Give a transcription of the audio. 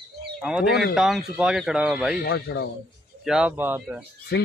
हम देखें टांग छुपा के खड़ा हुआ भाई, खड़ा हुआ, क्या बात है।